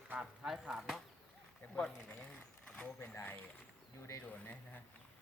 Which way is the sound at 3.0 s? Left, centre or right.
Left.